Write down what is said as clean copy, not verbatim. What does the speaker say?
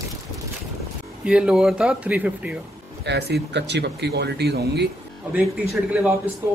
ये लोअर था 350 का। ऐसी कच्ची पक्की क्वालिटीज होंगी। अब एक टी शर्ट के लिए वापस तो।